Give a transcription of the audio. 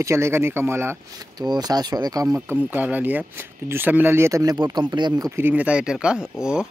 चलेगा नहीं कमाला, तो 700 कम कम करा लिया। तो दूसरा मैंने लिया था, मैंने बोट कंपनी का, मेरे को फ्री मिला था एयरटेल का वो।